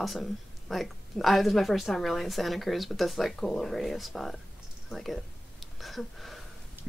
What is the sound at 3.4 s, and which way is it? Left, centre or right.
Speech, centre.